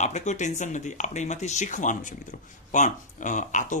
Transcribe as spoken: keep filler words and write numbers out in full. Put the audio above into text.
આપણે કોઈ ટેન્શન નથી, આપણે એમાંથી શીખવાનું છે મિત્રો. પણ આ તો.